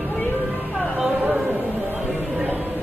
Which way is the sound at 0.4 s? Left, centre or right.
Right.